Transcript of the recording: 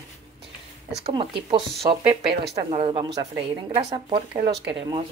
Es como tipo sope, pero estas no las vamos a freír en grasa porque los queremos